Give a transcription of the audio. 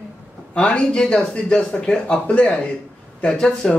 आणि जे जास्तीत जास्त खेळ आपले आहेत त्याच्यात.